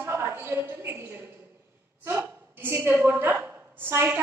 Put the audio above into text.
అది జరుగుతుంది, ఇది జరుగుతుంది. So this is about the site.